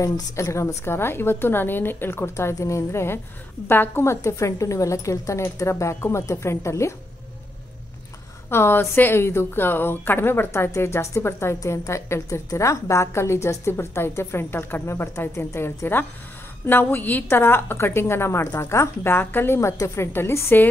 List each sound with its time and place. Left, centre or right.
0.0 s a woman's voice: left
8.5 s a woman's voice: left